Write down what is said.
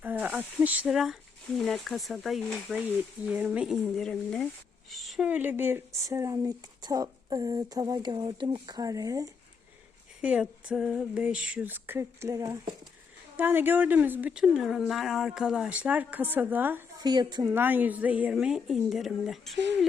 60 lira. Yine kasada %20 indirimli. Şöyle bir seramik tava gördüm, kare. Fiyatı 540 lira. Yani gördüğümüz bütün ürünler arkadaşlar kasada fiyatından %20 indirimli. Şöyle.